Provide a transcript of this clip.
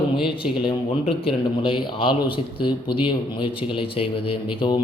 முயற்சிகளையும் ஒன்றுக்கு இரண்டு முறை ஆலோசித்து புதிய முயற்சிகளை செய்வது மிகவும்.